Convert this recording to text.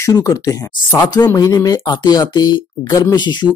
शुरू करते हैं। 7वें महीने में आते आते गर्भ में शिशु।